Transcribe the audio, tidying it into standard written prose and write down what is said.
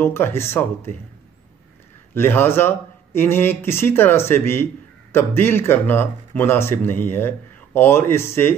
का हिस्सा होते हैं, लिहाजा इन्हें किसी तरह से भी तब्दील करना मुनासिब नहीं है और इससे।